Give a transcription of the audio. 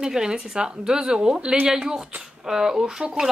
Les Pyrénées, c'est ça, 2 €. Les yaourts au chocolat.